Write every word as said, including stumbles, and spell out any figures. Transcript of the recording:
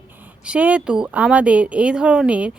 সেহেতু আমাদের এই ধরনের।